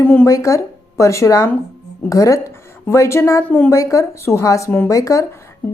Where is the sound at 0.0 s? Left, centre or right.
Left.